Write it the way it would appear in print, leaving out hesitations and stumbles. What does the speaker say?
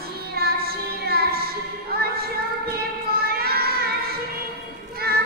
রাশি রাশি অশোকে পরাশি।